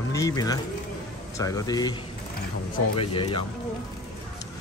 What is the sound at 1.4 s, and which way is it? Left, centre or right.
Speech, centre.